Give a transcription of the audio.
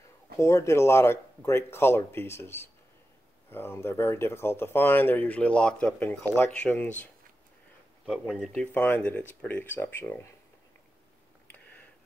Hoar did a lot of great colored pieces. They're very difficult to find. They're usually locked up in collections, but when you do find it, it's pretty exceptional.